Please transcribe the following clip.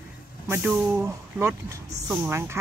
มาดูรถส่งหลังคา